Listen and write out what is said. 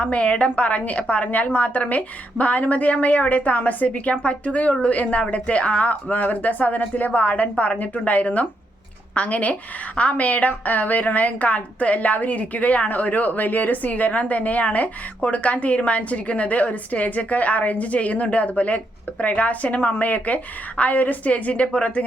Madam പറഞ്ഞാൽ മാത്രമേ ഭാനുമതി അമ്മയെ അവിടെ താമസിപ്പിക്കാൻ പറ്റുകയുള്ളൂ എന്ന് അവിടുത്തെ ആ വൃദ്ധസദനത്തിലെ വാർഡൻ പറഞ്ഞിട്ടുണ്ടായിരുന്നു. അങ്ങനെ ആ മേഡം വരുന്ന കാലത്ത് എല്ലാവരും ഇരിക്കുകയാണ്. ഒരു വലിയൊരു സ്വീകരണം തന്നെയാണ് കൊടുക്കാൻ തീരുമാനിച്ചിരിക്കുന്നത്. ഒരു സ്റ്റേജൊക്കെ അറേഞ്ച് ചെയ്യുന്നുണ്ട്. അതുപോലെ പ്രകാശനും അമ്മയൊക്കെ ആ ഒരു സ്റ്റേജിന്റെ പുറത്ത്.